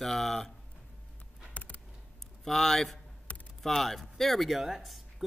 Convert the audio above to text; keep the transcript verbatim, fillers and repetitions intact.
Uh, five, five. There we go. That's good.